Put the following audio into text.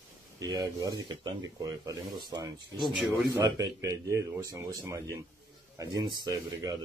Я гвардии капитан Бекоев Алим Русланович. Громче говори, 2559881. 11-я бригада.